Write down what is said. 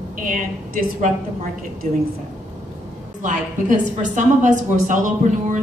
And disrupt the market doing so. Like, because for some of us, we're solopreneurs.